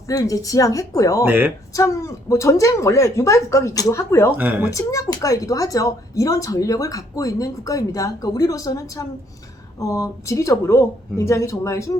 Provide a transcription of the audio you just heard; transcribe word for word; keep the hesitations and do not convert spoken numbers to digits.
이제 지향했고요. 네. 참 뭐 전쟁 원래 유발 국가이기도 하고요. 네. 뭐 침략 국가이기도 하죠. 이런 전력을 갖고 있는 국가입니다. 그러니까 우리로서는 참 어, 지리적으로 음. 굉장히 정말 힘.